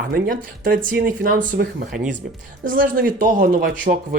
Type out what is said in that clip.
Традиційних фінансових механізмів. Незалежно від того, новачок ви.